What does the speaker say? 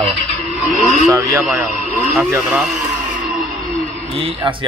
Se había apagado. Hacia atrás y hacia